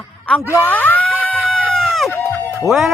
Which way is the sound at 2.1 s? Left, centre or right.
Left.